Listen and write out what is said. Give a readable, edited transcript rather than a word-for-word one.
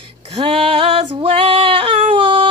'Cause where I